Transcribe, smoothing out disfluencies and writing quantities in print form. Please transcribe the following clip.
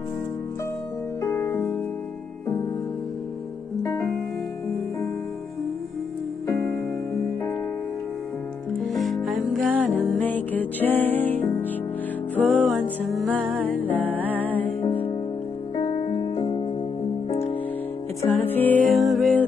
I'm gonna make a change for once in my life. It's gonna feel real.